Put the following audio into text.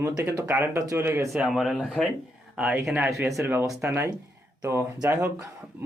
মধ্যে কিন্তু কারেন্টটা চলে গেছে আমার এলাকায়, এখানে আইপিএস এর ব্যবস্থা নাই। তো যাই হোক,